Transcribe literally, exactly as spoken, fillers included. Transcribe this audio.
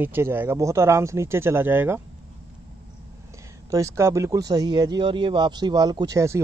नीचे जाएगा, बहुत आराम से नीचे चला जाएगा। तो इसका बिल्कुल सही है जी। और ये वापसी वाल कुछ ऐसी।